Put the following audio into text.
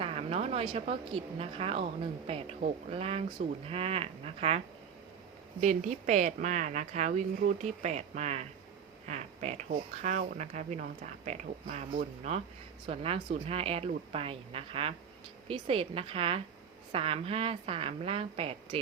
3 เนาะนอยเฉพาะกิจนะคะออก 186 ล่าง 05 นะคะ เด่นที่ 8 มานะคะ วิ่งรูดที่ 8 มา86 เข้านะคะ พี่น้องจ๋า86 มาบนเนาะส่วนล่าง 05 แอดหลุดไปนะคะ พิเศษนะคะ 353 ล่าง